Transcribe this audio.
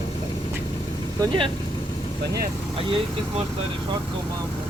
То ні. Та ні. А є якісь, може, решетка вам?